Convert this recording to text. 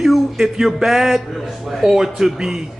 You if you're bad or to be